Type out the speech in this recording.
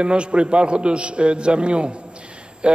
Ενός προϋπάρχοντος τζαμιού.